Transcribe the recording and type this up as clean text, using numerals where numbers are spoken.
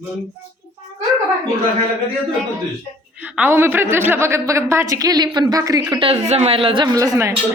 करू का भाकरी? कोरडा खायला कधी येतोय प्रत्युष? अहो, मी प्रत्युषला बघत बघत भाजी केली, पण भाकरी कुठं जमायला जमलंच नाही.